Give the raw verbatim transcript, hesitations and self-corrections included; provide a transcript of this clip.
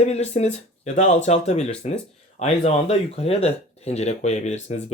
Bilirsiniz ya da alçaltabilirsiniz. Aynı zamanda yukarıya da tencere koyabilirsiniz.